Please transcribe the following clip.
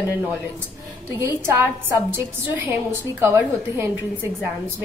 General knowledge. तो यही चार सब्जेक्ट्स जो हैं मोस्टली कवर्ड होते हैं एंट्रेंस एग्जाम्स में।